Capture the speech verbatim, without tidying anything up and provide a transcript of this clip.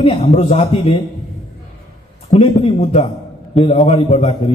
पनि हाम्रो जातिले कुनै पनि मुद्दा लिएर अगाडि बढ्दाखेरि।